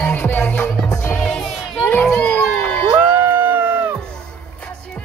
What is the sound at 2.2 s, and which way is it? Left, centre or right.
Crowd, left.